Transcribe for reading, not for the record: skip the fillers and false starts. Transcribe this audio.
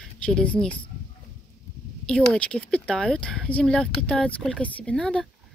Через низ елочки впитают, земля впитает сколько себе надо.